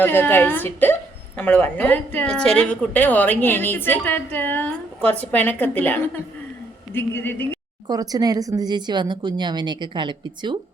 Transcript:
ഒക്കെ കഴിച്ചിട്ട് നമ്മൾ വന്നു. ചെറിയ കുട്ടൻ ഉറങ്ങി എണീച്ച് കുറച്ച് പിണക്കത്തിലാണ്. കുറച്ച് നേരം സുന്ദു ചേച്ചി വന്ന് കുഞ്ഞവനെയൊക്കെ കളിപ്പിച്ചു.